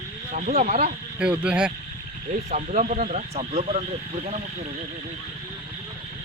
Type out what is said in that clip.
సంపుదామారా? ఏ వద్దు హే. ఏ సంపుదాం పడండి రా. సంపులో పడండి, ఎప్పటికైనా ముప్పై.